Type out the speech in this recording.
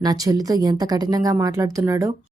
నా చెల్లితో ఎంత కఠినంగా మాట్లాడుతున్నాడో.